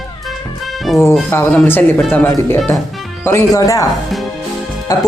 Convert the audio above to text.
ഓ പാവം, നമ്മൾ ശല്യപ്പെടുത്താൻ പാടില്ല കേട്ടാ. ഉറങ്ങിക്കോട്ടാ. അപ്പു.